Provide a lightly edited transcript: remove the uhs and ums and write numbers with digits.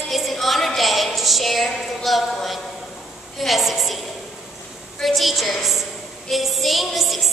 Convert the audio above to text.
It's an honored day to share with a loved one who has succeeded. For teachers, it is seeing the success.